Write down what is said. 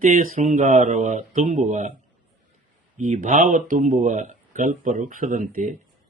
ಶೃಂಗಾರವ ತುಂಬುವ ಈ ಭಾವ ತುಂಬುವ ಕಲ್ಪವೃಕ್ಷದಂತೆ.